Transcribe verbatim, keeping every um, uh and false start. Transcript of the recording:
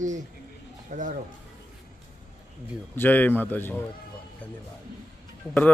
પધારો. જય માતાજી. बहुत बहुत धन्यवाद.